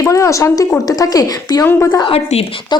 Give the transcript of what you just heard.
বলে অশান্তি করতে থাকে প্রিয়ংবদা আর দীপ।